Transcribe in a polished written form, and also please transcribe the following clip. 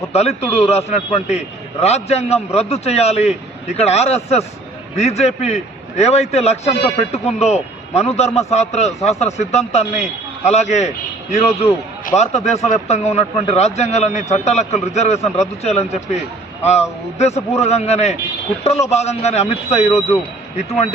దళితుడు రాసినటువంటి రాజ్యాంగం రద్దు చేయాలి. ఇక్కడ ఆర్ఎస్ఎస్ బీజేపీ ఏవైతే లక్ష్యంతో పెట్టుకుందో మనుధర్మ శాస్త్ర సిద్ధాంతాన్ని, అలాగే ఈరోజు భారతదేశ వ్యాప్తంగా ఉన్నటువంటి రాజ్యాంగాలన్నీ చట్టాలకు రిజర్వేషన్ రద్దు చేయాలని చెప్పి ఆ ఉద్దేశపూర్వకంగానే కుట్రలో భాగంగానే అమిత్ షా ఈరోజు ఇటువంటి.